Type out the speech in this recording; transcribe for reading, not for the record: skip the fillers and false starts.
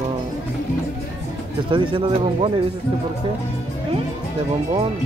Te estoy diciendo de bombón y dices que por qué. ¿Eh? De bombón.